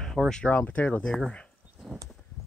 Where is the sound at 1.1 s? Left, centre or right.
Centre.